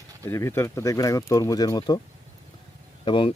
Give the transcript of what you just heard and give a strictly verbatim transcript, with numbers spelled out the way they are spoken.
এই যে ভিতরেরটা দেখবেন একদম তরমুজের মতো এবং।